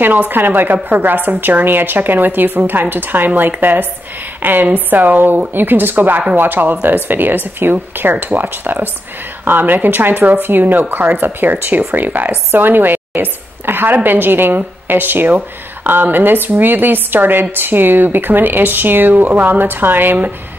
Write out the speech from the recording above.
Channel is kind of like a progressive journey. I check in with you from time to time like this. And so you can just go back and watch all of those videos if you care to watch those. And I can try and throw a few note cards up here too for you guys. So anyways, I had a binge eating issue. And this really started to become an issue around the time